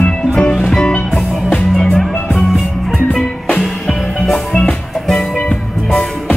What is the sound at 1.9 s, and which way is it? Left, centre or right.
Music, centre.